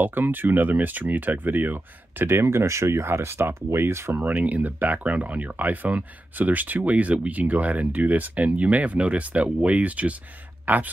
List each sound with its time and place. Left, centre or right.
0.0 s speech: right
4.1 s speech: right
10.6 s a sound: right